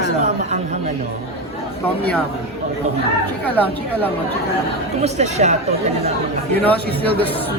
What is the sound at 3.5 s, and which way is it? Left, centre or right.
Speech, centre.